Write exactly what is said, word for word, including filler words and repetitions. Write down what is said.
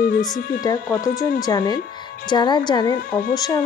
এই রেসিপিটা কতজন জানেন? যারা জানেন অবশ্যই।